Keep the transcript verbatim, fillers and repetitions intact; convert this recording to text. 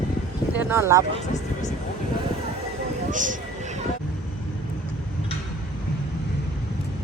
เดินนอนหลับ.